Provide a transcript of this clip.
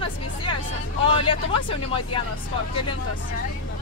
Veisiejose. O Lietuvos jaunimo dienos, kelintos?